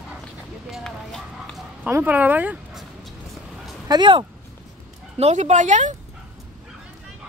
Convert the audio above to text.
Yo fui a agarrar allá. Vamos para la valla. Adiós. No, si para allá.